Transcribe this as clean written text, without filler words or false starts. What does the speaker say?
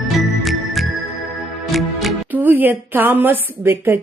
தூய Thomas Beckett.